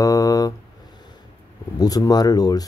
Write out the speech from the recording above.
무슨 말을 넣을 수